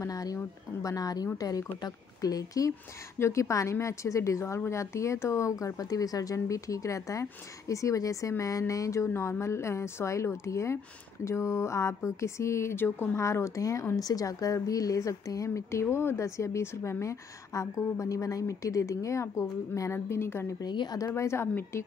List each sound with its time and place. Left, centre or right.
0.0 s a woman's voice: left
3.2 s speech: left
13.2 s a woman's voice: left
20.6 s a woman's voice: left
21.1 s a woman's voice: left